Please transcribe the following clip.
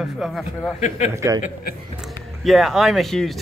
I'm happy with that. Okay. Yeah, I'm a huge